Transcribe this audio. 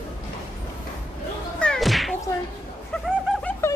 Okay.